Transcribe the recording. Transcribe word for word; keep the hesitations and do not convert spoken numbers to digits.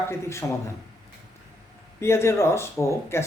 প্রাকৃতিক সমাধান। পেঁয়াজের রস ও।